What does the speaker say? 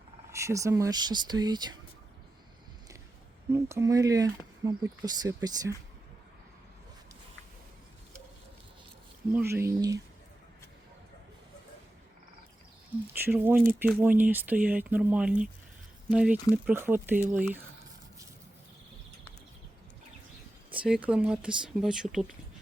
Ще замерша стоїть. Ну, камелія, мабуть, посипеться. Може і ні. Червоні півонії стоять нормальні. Навіть не прихватило їх. Цей клематис, бачу, тут.